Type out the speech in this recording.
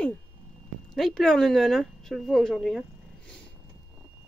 Là, il pleure, Nono, hein. Je le vois aujourd'hui. Hein.